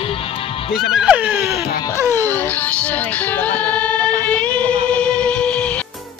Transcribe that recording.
Di sabay ka.